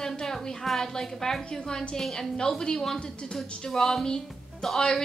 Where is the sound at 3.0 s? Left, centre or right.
Left.